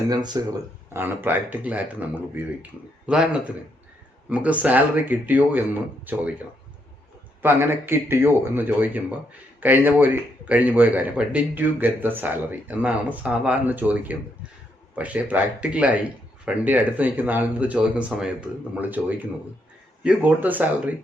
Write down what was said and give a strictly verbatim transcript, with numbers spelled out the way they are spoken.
സെൻറ്റൻസുകൾ ആണ് പ്രാക്ടിക്കലായിട്ട് നമ്മൾ ഉപയോഗിക്കുന്നത്. ഉദാഹരണത്തിന് നമുക്ക് സാലറി കിട്ടിയോ എന്ന് ചോദിക്കണം. അപ്പം അങ്ങനെ കിട്ടിയോ എന്ന് ചോദിക്കുമ്പോൾ കഴിഞ്ഞ പോയി കഴിഞ്ഞു പോയ കാര്യം. അപ്പോൾ "Did you get the salary?" എന്നാണ് സാധാരണ ചോദിക്കുന്നത്. പക്ഷേ പ്രാക്ടിക്കലായി ഫ്രണ്ടിൽ അടുത്ത് നിൽക്കുന്ന ആളുടെ ചോദിക്കുന്ന സമയത്ത് നമ്മൾ ചോദിക്കുന്നത് "You got the salary?"